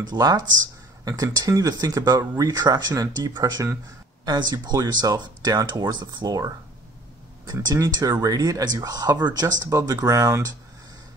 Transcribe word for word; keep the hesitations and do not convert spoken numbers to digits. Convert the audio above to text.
Lats, and continue to think about retraction and depression as you pull yourself down towards the floor. Continue to irradiate as you hover just above the ground.